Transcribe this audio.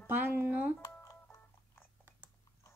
Πάνω.